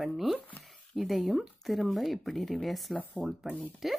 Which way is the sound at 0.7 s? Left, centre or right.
Centre.